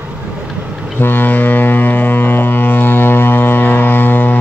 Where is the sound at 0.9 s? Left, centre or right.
Left.